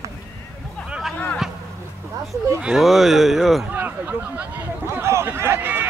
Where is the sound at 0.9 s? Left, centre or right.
Centre.